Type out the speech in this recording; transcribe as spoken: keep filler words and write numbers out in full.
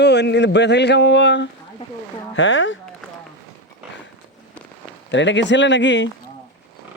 বয়ে থাকলে কামাবো। হ্যাঁ, তাহলে এটা কি ছেলে নাকি?